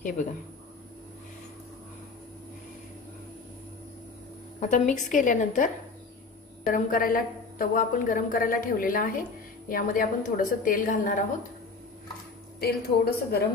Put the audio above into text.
हे बघा, आता मिक्स केल्यानंतर गरम करायला तवा आपण गरम करायला ठेवलेला आहे. यामध्ये आपण थोडंसं तेल घालणार आहोत. तेल थोडंसं गरम.